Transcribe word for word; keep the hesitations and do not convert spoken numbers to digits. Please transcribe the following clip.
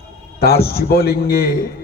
তার শিবলিঙ্গে।